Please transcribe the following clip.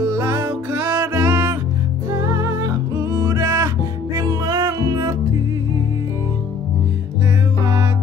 Walau kadang tak mudah dimengerti lewat.